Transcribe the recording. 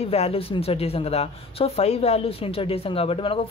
Values insert చేసాం కదా. So 5 values insert చేసాం కాబట్టి మనకు.